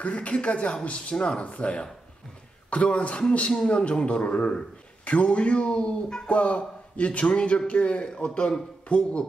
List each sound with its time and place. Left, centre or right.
0.0 s speech: left
1.4 s speech: left
3.2 s speech: left
6.2 s speech: left